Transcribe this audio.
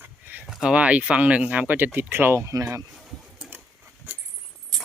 เพราะว่าอีกฝั่งหนึ่งนะครับก็จะติดคลองนะครับ